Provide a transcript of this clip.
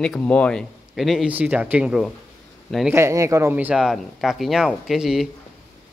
Ini gemoy. Ini isi daging, bro. Nah, ini kayaknya ekonomisan. Kakinya oke sih.